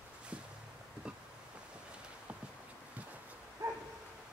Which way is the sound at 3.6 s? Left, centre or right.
Right.